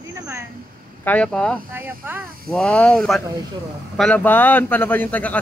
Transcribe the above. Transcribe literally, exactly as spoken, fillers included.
Hindi naman. Kaya pa? Kaya pa. Wow! Pa- palaban, palaban yung taga.